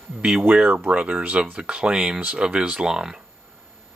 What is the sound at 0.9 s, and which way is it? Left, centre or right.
Speech, right.